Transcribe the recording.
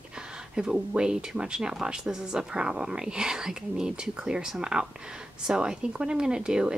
I have way too much nail polish. This is a problem right here. Like, I need to clear some out. So I think what I'm gonna do